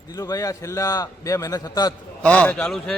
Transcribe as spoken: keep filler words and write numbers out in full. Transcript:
દિલુભાઈ, આ છેલ્લા બે મહિના સતત હા. ચાલુ છે.